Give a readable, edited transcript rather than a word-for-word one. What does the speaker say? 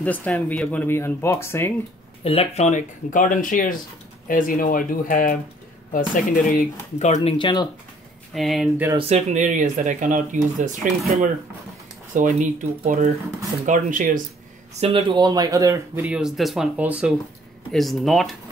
This time we are going to be unboxing electronic garden shears. As you know, I do have a secondary gardening channel, and there are certain areas that I cannot use the string trimmer, so I need to order some garden shears. Similar to all my other videos, this one also is not